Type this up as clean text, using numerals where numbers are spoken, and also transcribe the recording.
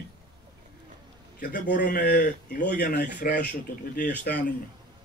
Και δεν μπορώ με λόγια να εκφράσω το τι αισθάνομαι.